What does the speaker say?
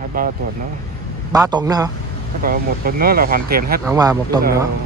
2-3 tuần nữa. 3 tuần nữa hả? Chắc là một tuần nữa là hoàn thiện hết. Đúng rồi, một tuần nữa.